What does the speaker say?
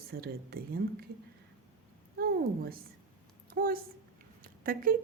Серединки. Ось, ось такий.